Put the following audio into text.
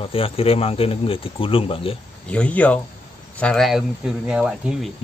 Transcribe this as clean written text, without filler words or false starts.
Berarti akhirnya mangke niku nggih digulung, Pak, nggih. Ya iya. Secara ilmu turune awak dhewe.